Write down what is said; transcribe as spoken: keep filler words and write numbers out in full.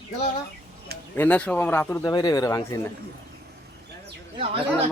এনে সব আমরা আতুর দিয়ে বাইরে বেড়ে ভাঙছি না। এখন।